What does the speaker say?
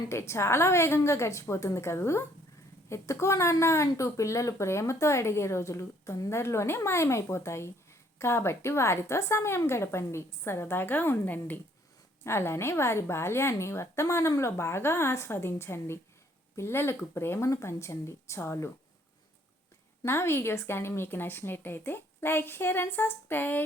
అంటే చాలా వేగంగా గడిచిపోతుంది కదూ. ఎత్తుకో నాన్న అంటూ పిల్లలు ప్రేమతో అడిగే రోజులు తొందరలోనే మాయమైపోతాయి. కాబట్టి వారితో సమయం గడపండి, సరదాగా ఉండండి. అలానే వారి బాల్యాన్ని వర్తమానంలో బాగా ఆస్వాదించండి. పిల్లలకు ప్రేమను పంచండి చాలు. నా వీడియోస్ కానీ మీకు నచ్చినట్టయితే like, share and subscribe.